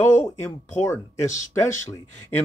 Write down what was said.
So important, especially in